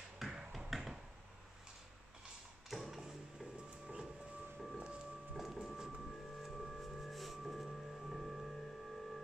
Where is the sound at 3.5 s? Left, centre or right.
Right.